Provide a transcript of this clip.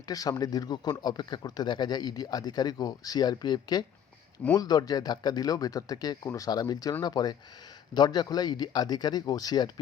সামনে দীর্ঘক্ষণ অপেক্ষা করতে দেখা যায় ইডি আধিকারিক ও সিআরপিএফকে। মূল দরজায় ধাক্কা দিলেও ভেতর থেকে কোনো সাড়া মিলছিল না। পরে দরজা খোলা ইডি আধিকারিক ও সিআরপি।